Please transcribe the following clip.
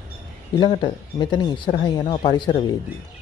ඊළඟට මෙතනින් ඉස්සරහින් යනවා පරිසරවේදී.